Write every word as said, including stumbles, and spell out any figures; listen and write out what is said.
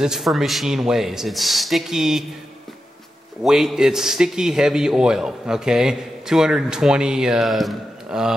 It's for machine ways. It's sticky weight, it's sticky heavy oil, okay? two hundred twenty uh, uh,